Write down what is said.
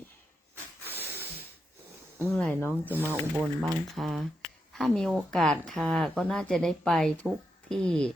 เมื่อไหร่น้องจะมาอุบลบ้างคะ ถ้ามีโอกาสค่ะ ก็น่าจะได้ไปทุกที่